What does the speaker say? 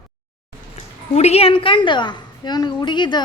ಹುಡುಗಿ ಅನ್ಕಂಡು ಇವನಿಗೆ ಹುಡುಗಿದು.